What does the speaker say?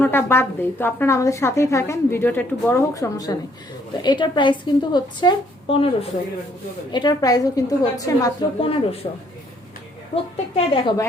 কোনোটা বাদ দেই। তো আপনারা আমাদের সাথেই থাকেন, ভিডিওটা একটু বড় হোক সমস্যা নেই। তো এটার প্রাইস কিন্তু হচ্ছে 1500, এটার প্রাইসও কিন্তু হচ্ছে মাত্র 1500। প্রত্যেকটাই দেখাবো।